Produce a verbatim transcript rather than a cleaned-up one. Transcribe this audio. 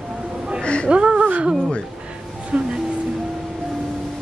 わあ、すごい。そうなんですよ。